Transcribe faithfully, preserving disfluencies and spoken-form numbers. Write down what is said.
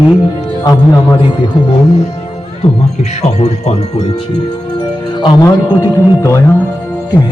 আমি আমার এই দেহ মন তোমাকে সমর্পণ করেছি। আমার প্রতি তুমি দয়া।